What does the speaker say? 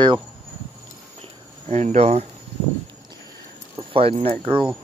And for fighting that girl.